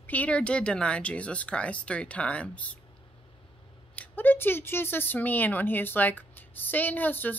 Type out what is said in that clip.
Peter did deny Jesus Christ 3 times. What did Jesus mean when he's like, Satan has